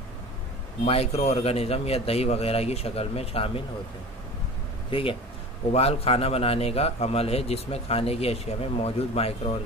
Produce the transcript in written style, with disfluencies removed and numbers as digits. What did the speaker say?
Micro organism या दही वगैरह की शक्ल में शामिल होते हैं। ठीक है, उबाल खाना बनाने का अमल है जिसमें खाने की अशिया में मौजूद माइक्रो।